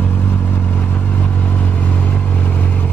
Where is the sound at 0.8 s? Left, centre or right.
Left.